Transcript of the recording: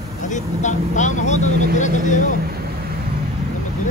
Así estaba más honda donde me tiré aquel día yo. Donde me tiré.